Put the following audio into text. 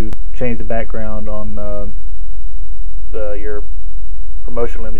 change the background on your promotional image.